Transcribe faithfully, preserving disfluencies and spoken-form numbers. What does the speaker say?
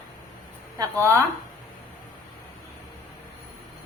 Ako?